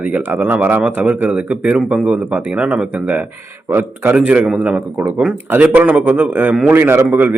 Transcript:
அதெல்லாம் வராமல் தவிர்க்கிறதுக்கு பெரும் பங்கு வந்து பார்த்திங்கன்னா நமக்கு இந்த கருஞ்சீரகம் வந்து நமக்கு கொடுக்கும். அதே போல் நமக்கு வந்து மூளை நரம்புகள்.